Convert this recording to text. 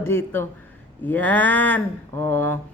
Dito. Yan. Oh.